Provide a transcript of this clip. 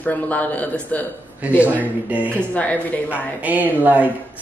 From a lot of the other stuff. Because it's our everyday. Because it's our everyday life. And like